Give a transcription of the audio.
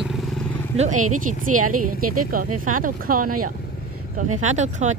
Lub es twb tsis txias li ces twb kom fais fab tuaj kho no yom. Kom fais fab tuaj kho.